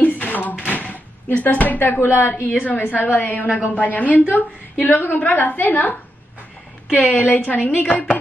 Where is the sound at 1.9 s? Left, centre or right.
Left.